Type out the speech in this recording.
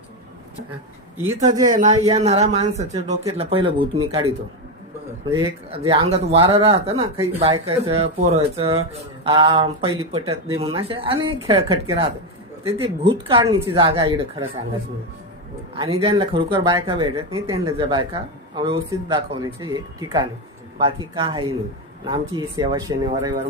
इथं जे आहे ना, येणारा माणसाच्या डोक्यातलं पहिलं भूत मी काढितो. म्हणजे एक जे अंगात वारं राहतं ना, काही बायकाचं पोराचं पहिली पटत नाही म्हणून असे अनेक खेळ खटके राहतात, ते ते भूत काढण्याची जागा इकडं खरं सांगायचं म्हणजे. आणि ज्यांना खरोखर बायका भेटत नाही त्यांना ज्या बायका व्यवस्थित दाखवण्याचे एक ठिकाण आहे, बाकी काही नाही. आणि आमची ही सेवा शनिवार रविवार.